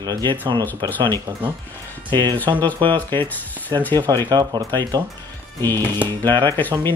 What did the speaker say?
Los Jetson, los Supersónicos, ¿no? Son dos juegos que han sido fabricados por Taito y la verdad que son bien.